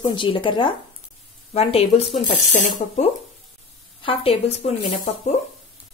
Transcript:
Spoon జీలకర్ర, 1 table spoon పచ్చిశనగపప్పు, half table spoon మినపప్పు.